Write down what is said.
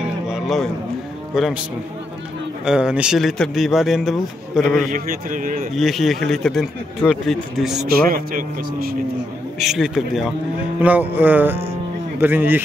Barlaw endi. Kóremiz bul. Neshe litrdey bar endi bul? Bir 2 litr beredi. 2 litrden 4 litrdey súti bar. 3 litrdey. Mınaw bir, eki.